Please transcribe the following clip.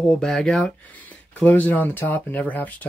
Whole bag out, close it on the top, and never have to touch.